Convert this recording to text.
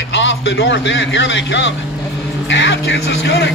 Off the north end, here they come. Atkins is going to